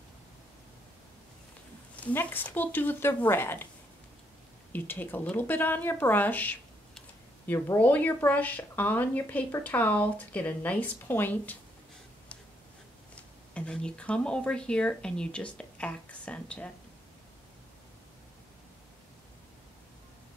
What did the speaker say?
Next, we'll do the red. You take a little bit on your brush, you roll your brush on your paper towel to get a nice point, and then you come over here and you just accent it.